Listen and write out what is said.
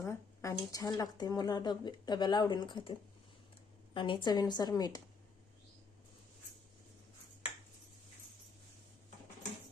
आणि छान लागते, मुलं डब्याला आवडीने खाते. आणि चवीनुसार मीठ.